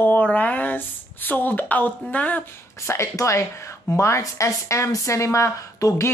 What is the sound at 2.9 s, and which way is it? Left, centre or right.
Speech, left.